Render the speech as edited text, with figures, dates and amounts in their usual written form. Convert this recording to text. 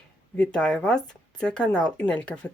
Вітаю вас! Це канал Інелька.